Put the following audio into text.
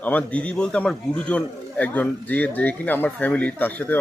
আমার দিদি বলতে আমার গুরুজন একজন, যে কিনা আমার ফ্যামিলি, তার সাথে।